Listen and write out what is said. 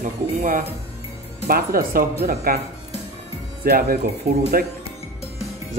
Nó cũng bát rất là sâu, rất là căng. Dây AV của Furutech.